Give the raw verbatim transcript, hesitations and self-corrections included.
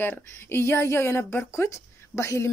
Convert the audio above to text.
እያየው የነበርኩት በህልም።